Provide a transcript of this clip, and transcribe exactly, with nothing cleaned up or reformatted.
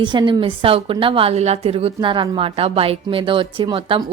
Miss అవ్వకుండా వాళ్ళు ఇలా తిరుగుతున్నారు అనమాట. బైక్ మీద వచ్చి మొత్తం.